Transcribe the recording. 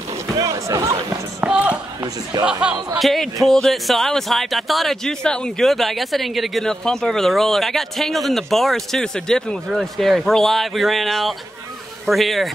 I said, he was just going. Cade pulled it, so I was hyped. I thought I juiced that one good, but I guess I didn't get a good enough pump over the roller. I got tangled in the bars too, so dipping was really scary. We're alive, we ran out. We're here.